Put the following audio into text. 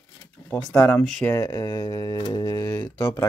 Postaram się to